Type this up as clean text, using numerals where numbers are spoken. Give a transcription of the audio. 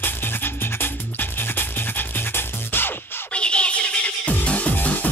(no speech)